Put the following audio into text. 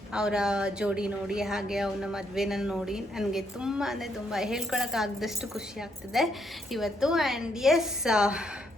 ಅವರ ಜೋಡಿ ನೋಡಿ, ಹಾಗೆ ಅವನ ಮದುವೆನ ನೋಡಿ ನನಗೆ ತುಂಬ ಅಂದರೆ ತುಂಬ ಹೇಳ್ಕೊಳಕ್ಕಾಗದಷ್ಟು ಖುಷಿ ಆಗ್ತಿದೆ ಇವತ್ತು. And S.